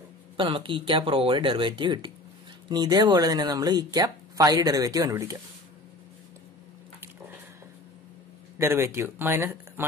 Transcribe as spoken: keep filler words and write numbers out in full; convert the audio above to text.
ഇപ്പൊ നമുക്ക് E cap റോയുടെ derivative കിട്ടി. ഇനി ഇതേപോലെ തന്നെ നമ്മൾ E cap phi derivative കണ്ടുപിടിക്കാം. Derivative minus.